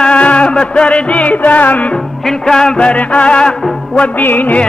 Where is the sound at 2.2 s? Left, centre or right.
Centre.